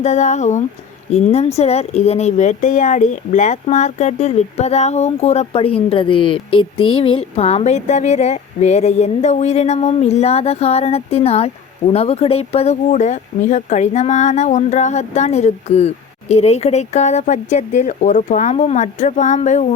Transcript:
வந்ததாகவும் இன்னும் சிலர் இதனை வேட்டையாடி பிளாக் மார்க்கெட்டில் விற்பதாகவும் கூறப்படுகின்றது. இத்தீவில் பாம்பை தவிர வேற எந்த உயிரினமும் இல்லாத காரணத்தினால் உணவு கிடைப்பது கூட மிக கடினமான ஒன்றாகத்தான் இருக்கு. இரை கிடைக்காத பட்சத்தில் ஒரு பாம்பு மற்ற பாம்பை.